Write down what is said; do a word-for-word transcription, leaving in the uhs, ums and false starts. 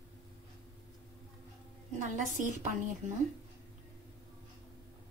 நல்லா சீல் பண்ணிடணும்.